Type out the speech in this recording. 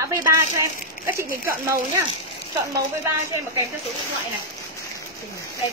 V3 cho em. Các chị mình chọn màu nhá. Chọn màu V3 cho em và kèm theo số điện thoại này. Đẹp.